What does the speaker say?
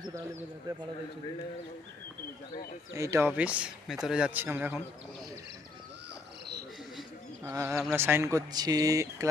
এইটা অফিস, ভেতরে যাচ্ছি আমরা এখন। আর আমরা সাইন করছি।